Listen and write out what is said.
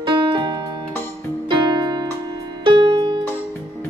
(no speech)